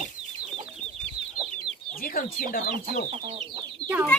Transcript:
Ji khang chin da rong jio.